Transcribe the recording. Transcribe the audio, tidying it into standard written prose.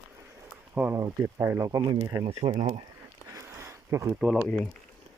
เพราะเราเจ็บไปเราก็ไม่มีใครมาช่วยนะครับ ก็คือตัวเราเอง